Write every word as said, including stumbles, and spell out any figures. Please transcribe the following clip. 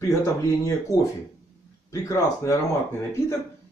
Приготовления кофе. Прекрасный ароматный напиток.